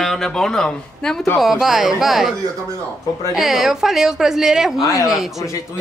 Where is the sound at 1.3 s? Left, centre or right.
Centre.